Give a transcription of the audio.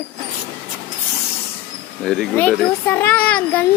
Very good. చూసారా?